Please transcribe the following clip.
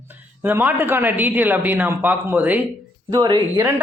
இந்த மாட்டுக்கான டீட்டெயில் அப்படின்னு நாம் பார்க்கும்போது இது ஒரு